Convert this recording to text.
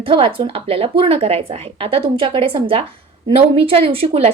वाचून आपल्याला पूर्ण करायचा आहे. आता तुमच्याकडे समजा नवमीच्या दिवशी कुला